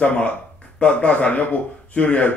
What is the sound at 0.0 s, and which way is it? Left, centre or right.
A man's voice, left.